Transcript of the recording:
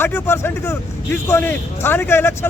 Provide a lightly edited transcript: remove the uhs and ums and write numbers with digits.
40% తీసుకొని స్థానిక ఎలక్షన్.